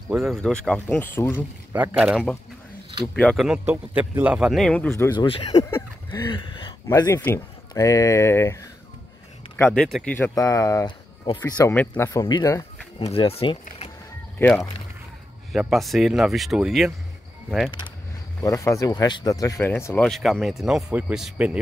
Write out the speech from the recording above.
Coisa, os dois carros tão sujos pra caramba. E o pior é que eu não tô com tempo de lavar nenhum dos dois hoje. Mas enfim, Kadett aqui já tá oficialmente na família, né? Vamos dizer assim. Aqui, ó, já passei ele na vistoria, né? Agora fazer o resto da transferência. Logicamente não foi com esses pneus.